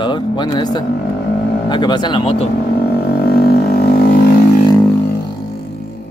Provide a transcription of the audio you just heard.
Bueno, en esta. Ah, que pasa en la moto.